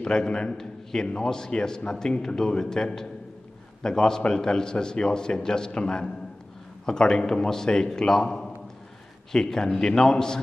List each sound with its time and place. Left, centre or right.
0.0 s a man's voice: left